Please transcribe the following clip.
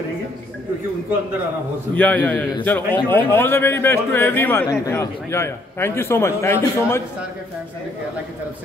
क्योंकि उनको अंदर आना बहुत जरूरी। Yeah. चलो, all the very best to everyone. Yeah. Thank you so much. Thank you so much. SR के फैंस हैं केरला की तरफ से।